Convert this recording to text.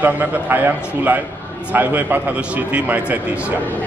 当那个太阳出来，才会把他的尸体埋在地下。